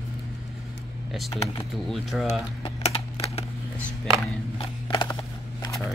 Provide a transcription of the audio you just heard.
S22 Ultra, S Pen.